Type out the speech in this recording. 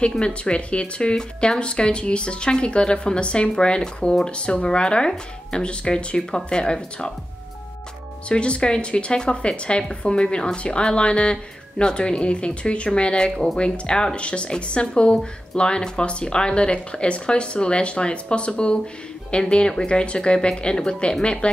Pigment to adhere to. Now I'm just going to use this chunky glitter from the same brand called Silverado, and I'm just going to pop that over top. So we're just going to take off that tape before moving on to eyeliner. Not doing anything too dramatic or winked out. It's just a simple line across the eyelid as close to the lash line as possible. And then we're going to go back in with that matte black.